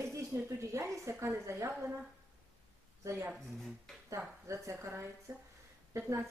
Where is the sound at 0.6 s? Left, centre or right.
Right.